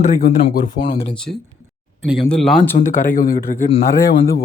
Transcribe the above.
இன்றைக்கு வந்து நமக்கு ஒரு ஃபோன் வந்துருந்துச்சு. இன்றைக்கி வந்து லான்ச் வந்து கரைக்கு வந்துக்கிட்டு இருக்குது. நிறைய வந்து.